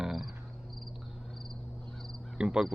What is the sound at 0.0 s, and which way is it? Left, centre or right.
Cricket, centre.